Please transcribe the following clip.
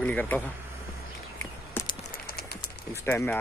नहीं करता था उस टाइम में।